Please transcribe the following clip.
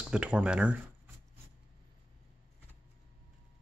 The Tormentor.